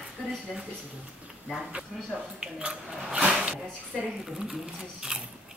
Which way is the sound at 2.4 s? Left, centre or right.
Centre.